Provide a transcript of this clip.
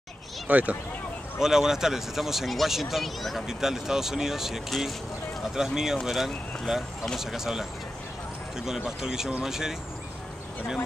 Ahí está. Hola, buenas tardes. Estamos en Washington, la capital de Estados Unidos, y aquí atrás mío verán la famosa Casa Blanca. Estoy con el pastor Guillermo Mangeri. Terminamos.